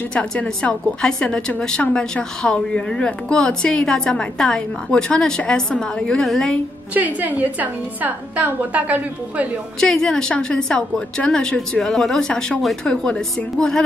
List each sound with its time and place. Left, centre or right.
0.1 s a woman's voice: centre
6.9 s a woman's voice: right
9.8 s a woman's voice: centre